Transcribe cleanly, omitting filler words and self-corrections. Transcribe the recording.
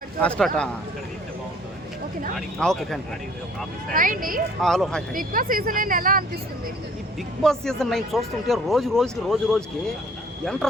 Start. ఓకేనా? Okay, కానీ. Hi అండి. Hello, hi hi. Big boss season 9 ఎలా అనిపిస్తుంది? ఈ big boss season 9 చూస్తుంటే రోజు రోజుకి రోజు రోజుకి ఎంటర్.